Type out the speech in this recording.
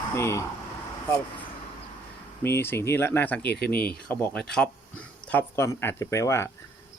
นี่ ก็ มีสิ่งที่น่าสังเกตคือนี่เขาบอกไว้ top top ก็อาจจะแปลว่า